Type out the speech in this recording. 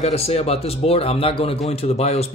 Got to say about this board, I'm not going to go into the BIOS.